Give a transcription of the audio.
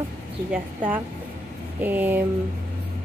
Que ya está.